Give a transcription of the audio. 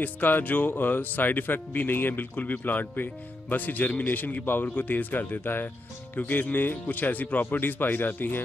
इसका जो side effect भी नहीं है बिल्कुल भी प्लांट पे, बस ये जर्मिनेशन की पावर को तेज़ कर देता है, क्योंकि इसमें कुछ ऐसी प्रॉपर्टीज़ पाई जाती हैं।